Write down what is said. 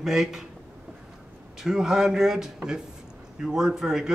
Make 200 if you weren't very good.